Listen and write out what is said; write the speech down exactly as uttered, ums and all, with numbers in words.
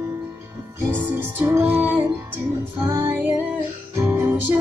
This is to end in fire, and we should.